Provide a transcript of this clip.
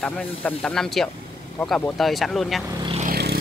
Tầm 85 triệu, có cả bộ tời sẵn luôn nhá.